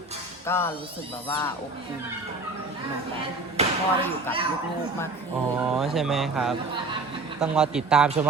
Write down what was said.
ก็รู้สึกแบบว่าอบอุ่นเหมือนแบบพ่อได้อยู่กับลูกๆมากขึ้น อ๋อใช่ไหมครับ ต้องรอติดตามชม